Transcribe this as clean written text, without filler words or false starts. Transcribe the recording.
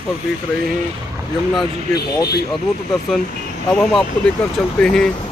पर देख रहे हैं यमुना जी के बहुत ही अद्भुत दर्शन। अब हम आपको लेकर चलते हैं।